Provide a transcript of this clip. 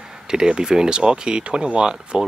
Today I'll be viewing this Aukey 20 watt full